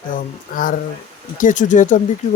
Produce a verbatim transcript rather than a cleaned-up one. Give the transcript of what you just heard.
তো আর কেঁচু যেহেতু আমি বিক্রি।